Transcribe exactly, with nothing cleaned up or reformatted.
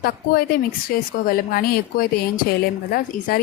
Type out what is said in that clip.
తక్కువ అయితే మిక్స్ చేసుకోగలం కానీ ఎక్కువ అయితే ఏం చేయలేము కదా. ఈసారి.